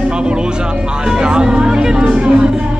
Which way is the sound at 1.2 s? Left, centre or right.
Centre.